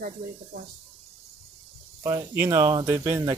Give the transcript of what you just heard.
Graduated the course. But, you know, they've been in the